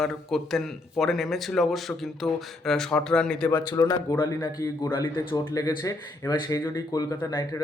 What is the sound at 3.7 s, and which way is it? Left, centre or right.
Speech, left.